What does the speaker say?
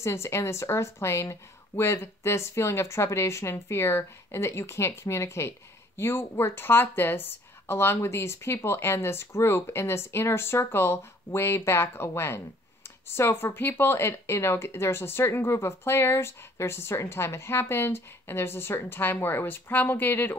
And this earth plane with this feeling of trepidation and fear and that you can't communicate. You were taught this along with these people and this group in this inner circle way back when. So for people, there's a certain group of players, there's a certain time it happened, and there's a certain time where it was promulgated.